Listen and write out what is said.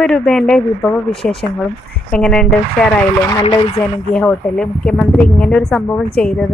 രൂപേന്റെ വിഭവ വിശേഷങ്ങളും എങ്ങനെയുണ്ട്? ഉഷാറായില്ലേ? നല്ലൊരു ജനകീയ ഹോട്ടൽ. മുഖ്യമന്ത്രി ഇങ്ങനെ ഒരു സംഭവം ചെയ്തത്.